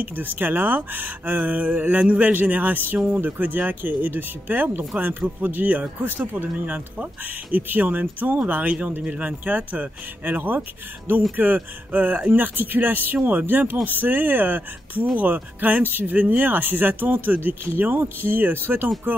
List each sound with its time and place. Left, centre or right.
0.0 s speech: right